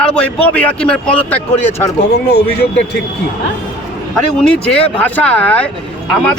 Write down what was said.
ছাড়বো, এই ববি হাকিমের পদত্যাগ করিয়ে ছাড়বো। অভিযোগটা ঠিক কি? আরে উনি যে ভাষায় আমাদের